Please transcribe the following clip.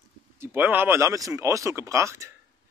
Die Bäume haben wir damit zum Ausdruck gebracht.